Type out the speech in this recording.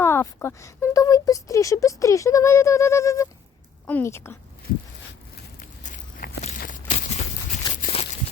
Ну давай быстріше, быстріше, давай, давай, давай, давай. Умничка.